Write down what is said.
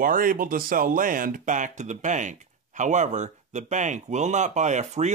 Are able to sell land back to the bank. However, the bank will not buy a free